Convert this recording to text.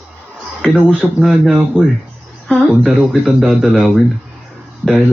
Kinausap nga niya ako eh. Ha? Huwag na raw kitang dadalawin. Dahil